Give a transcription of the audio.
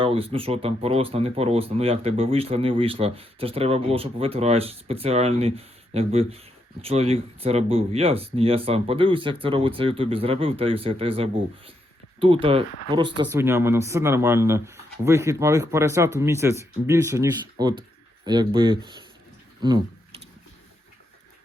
Ну що там, поросна, не поросна, ну як тебе вийшло, не вийшло. Це ж треба було, щоб ветврач спеціальний, якби чоловік це робив. Я ні, я сам подивився, як це робиться в Ютубі, зробив та й все, та й забув. Тут просто свиня в мене, все нормально. Вихід малих поросят у місяць більше, ніж от, якби, ну,